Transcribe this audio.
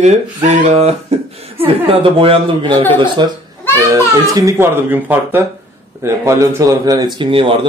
Zehra. Zehra da boyandı bugün arkadaşlar. Etkinlik vardı bugün parkta. Palyonçoların falan etkinliği vardı.